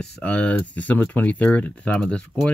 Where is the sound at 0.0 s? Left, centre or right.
Centre.